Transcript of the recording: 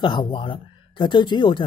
個後話啦。就最主要就。